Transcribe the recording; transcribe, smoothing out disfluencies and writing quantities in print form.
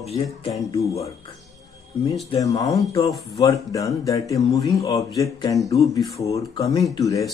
Object can do work means the amount of work done that a moving object can do before coming to rest.